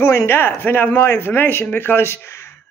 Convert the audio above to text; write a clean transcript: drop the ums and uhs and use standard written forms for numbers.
Go in depth and have more information, because